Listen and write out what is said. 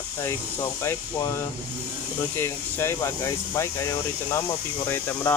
ហើយខ្សងកៅអីពណ៌ក៏ដូចជាខ្ចីបាទកៅអីស្បែកកៅអី original មកពីកូរ៉េតែម្ដង។